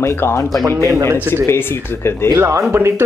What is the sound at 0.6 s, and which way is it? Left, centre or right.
Speech, right.